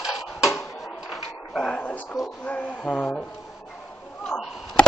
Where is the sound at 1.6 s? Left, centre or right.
Centre.